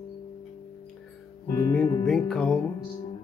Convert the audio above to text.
Um domingo bem calmo.